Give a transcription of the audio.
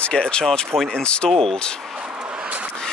To get a charge point installed.